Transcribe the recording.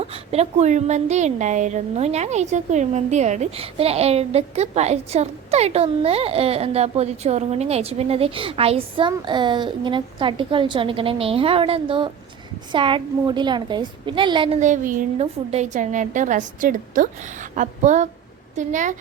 പിന്നെ കുഴിമന്തി ഉണ്ടായിരുന്നു. ഞാൻ കഴിച്ചത് കുഴിമന്തിയാണ്. പിന്നെ ഇടയ്ക്ക് ചെറുതായിട്ടൊന്ന് എന്താ പൊതിച്ചോറും കൂടി കഴിച്ചു. പിന്നെ അത് ഐസം ഇങ്ങനെ തട്ടിക്കളിച്ചുകൊണ്ടിരിക്കണേ. നേഹ അവിടെ എന്തോ സാഡ് മൂഡിലാണ് ഗൈസ്. പിന്നെ എല്ലാവരും ദേ വീണ്ടും ഫുഡ് കഴിച്ചാനായിട്ട് റെസ്റ്റ് എടുത്തു. അപ്പോൾ പിന്നെ.